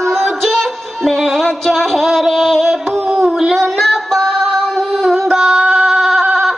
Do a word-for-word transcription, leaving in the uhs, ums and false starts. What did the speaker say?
मुझे, मैं चेहरे भूल न पाऊंगा।